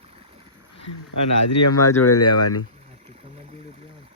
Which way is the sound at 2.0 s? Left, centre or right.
Left.